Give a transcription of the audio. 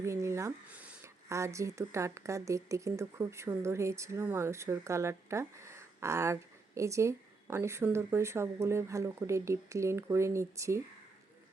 ধুয়ে নিলাম। আর যেহেতু টাটকা, দেখতে কিন্তু খুব সুন্দর হয়েছিল মাংসর কালারটা। আর এই যে অনেক সুন্দর করে সবগুলো ভালো করে ডিপ ক্লিন করে নিচ্ছি।